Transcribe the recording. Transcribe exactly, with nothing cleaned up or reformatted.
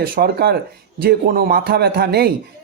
সরকার যে কোনো মাথা ব্যথা নেই।